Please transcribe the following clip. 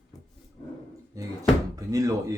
여기 지금 비닐로.